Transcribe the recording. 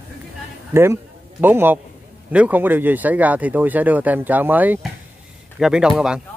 Điểm 4-1. Nếu không có điều gì xảy ra thì tôi sẽ đưa tem chợ mới ra Biển Đông các bạn.